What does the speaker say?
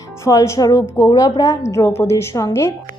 ফলস্বরূপ কৌরবরা দ্রৌপদীর সঙ্গে।